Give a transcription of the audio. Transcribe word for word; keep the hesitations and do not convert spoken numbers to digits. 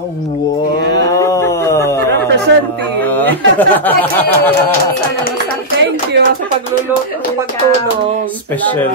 Wow! Representing. Thank you sa pagluluto, sa pagtulong. Special.